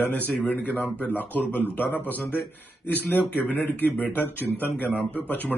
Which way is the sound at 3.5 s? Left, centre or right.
Left.